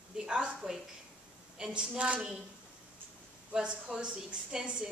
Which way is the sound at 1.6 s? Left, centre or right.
Centre.